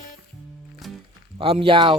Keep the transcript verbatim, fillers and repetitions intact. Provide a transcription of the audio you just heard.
ความยาว